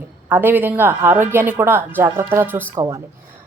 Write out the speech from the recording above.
అదేవిధంగా ఆరోగ్యాన్ని కూడా జాగ్రత్తగా చూసుకోవాలి.